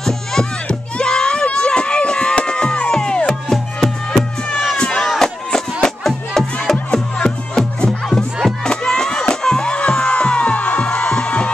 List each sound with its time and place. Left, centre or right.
0.0 s crowd: centre
3.0 s music: centre
4.7 s chop: centre
5.2 s music: centre
8.1 s music: centre
8.6 s music: centre